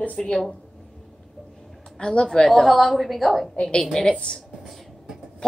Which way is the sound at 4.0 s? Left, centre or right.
Centre.